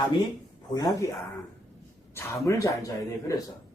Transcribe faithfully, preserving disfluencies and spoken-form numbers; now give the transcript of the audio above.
잠이 보약이야. 잠을 잘 자야 돼. 그래서.